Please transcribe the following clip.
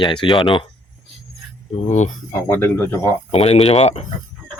ใหญ่สุดยอดเนาะ โอ้ ออกมาดึงโดยเฉพาะ ออกมาเองโดยเฉพาะ